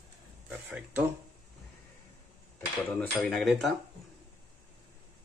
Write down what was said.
Perfecto. Recuerda nuestra vinagreta.